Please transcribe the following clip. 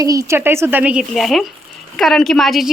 ही चटईसुद्धा मी घेतली आहे, कारण की माझी जी